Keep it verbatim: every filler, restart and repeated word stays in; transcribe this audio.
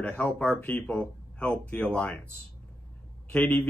To help our people help the Alliance. K D V.